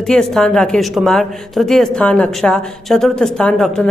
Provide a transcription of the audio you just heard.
द्वितीय स्थान राकेश कुमार, तृतीय स्थान अक्षा, चतुर्थ स्थान डॉक्टर।